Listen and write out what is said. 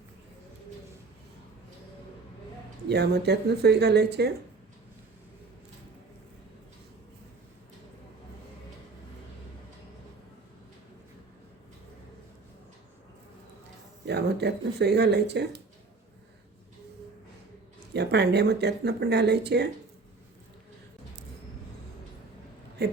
या मोत्यातनं सुई घालायची आहे. या मोत्यातनं सुई घालायची आहे. या पांढऱ्या मोत्यातनं पण घालायची आहे. हे.